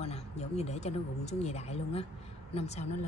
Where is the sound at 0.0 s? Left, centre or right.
Centre.